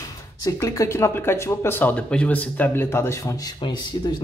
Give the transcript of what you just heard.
Você clica aqui no aplicativo, pessoal, depois de você ter habilitado as fontes desconhecidas,